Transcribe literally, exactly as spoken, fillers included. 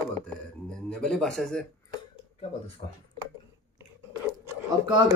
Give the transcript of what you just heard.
बोलते हैं नेपाली भाषा से क्या बोलते हैं उसको? आपका।